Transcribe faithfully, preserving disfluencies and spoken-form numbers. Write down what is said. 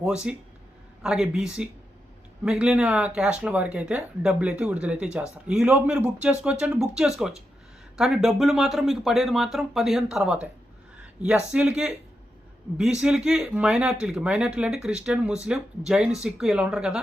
OC, అలాగే BC, మిగిలిన క్యాస్ట్ల వారికి అయితే డబ్బులు అయితే విడుదలైతే చేస్తారు. ఈలోపు మీరు బుక్ చేసుకోవచ్చు అంటే బుక్ చేసుకోవచ్చు, కానీ డబ్బులు మాత్రం మీకు పడేది మాత్రం పదిహేను తర్వాతే. ఎస్సీలకి, బీసీలకి, మైనార్టీలకి, మైనార్టీలు అంటే క్రిస్టియన్, ముస్లిం, జైన్, సిక్ ఇలా ఉంటారు కదా.